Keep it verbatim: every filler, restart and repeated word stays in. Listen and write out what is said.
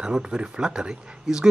Are not very flattering is going.